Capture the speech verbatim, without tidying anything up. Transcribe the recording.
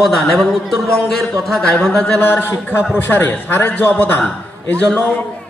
অবদান এবং উত্তরবঙ্গের তথা গাইবান্ধা জেলার শিক্ষা প্রসারে স্যারের যে অবদান, এই জন্য।